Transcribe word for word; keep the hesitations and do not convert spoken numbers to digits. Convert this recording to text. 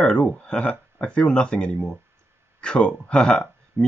At all. Haha. I feel nothing anymore. Cool. Haha.